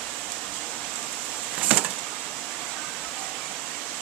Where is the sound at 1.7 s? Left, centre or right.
Right.